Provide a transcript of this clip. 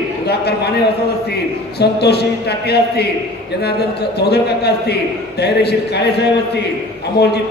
सुधाकर माने असतील, संतोषी टाटे असतील, जनार्दन चौधरी काका असतील, धैर्यशील काळेसाहेब असतील, अमोलजी.